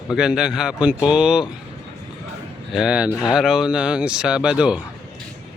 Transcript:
Magandang hapon po. Ayan, araw ng Sabado.